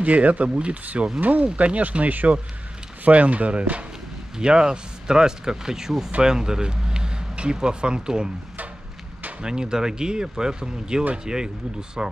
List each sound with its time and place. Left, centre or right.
0.0 s speech: right
3.1 s speech: right
4.4 s speech: right
9.4 s speech: right